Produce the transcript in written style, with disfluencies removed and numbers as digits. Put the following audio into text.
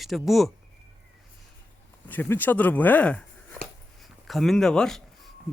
İşte bu. Çöplük çadırı bu he. Kamin de var.